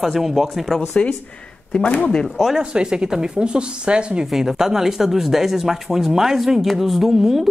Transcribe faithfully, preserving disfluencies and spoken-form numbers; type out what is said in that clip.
Fazer um unboxing pra vocês. Tem mais modelo. Olha só, esse aqui também foi um sucesso de venda. Tá na lista dos dez smartphones mais vendidos do mundo.